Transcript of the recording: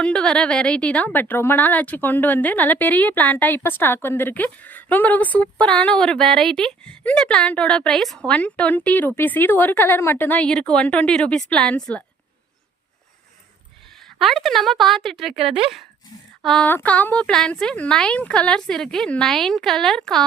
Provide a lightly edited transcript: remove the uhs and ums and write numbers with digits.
கொண்டு வர வெரைட்டி தான். பட் ரொம்ப நாள் ஆச்சு கொண்டு வந்து. நல்ல பெரிய பிளான்ட்டாக இப்போ ஸ்டாக் வந்திருக்கு. ரொம்ப ரொம்ப சூப்பரான ஒரு வெரைட்டி. இந்த பிளான்ட்டோட ப்ரைஸ் 120 ருபீஸ். இது ஒரு கலர் மட்டும்தான் இருக்குது 120 ருபீஸ் பிளான்ஸில். அடுத்து நம்ம பார்த்துட்டு இருக்கிறது combo plants. 9 colours இருக்குது. 9 கலர்.